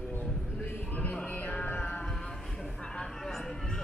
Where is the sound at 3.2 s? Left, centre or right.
Centre.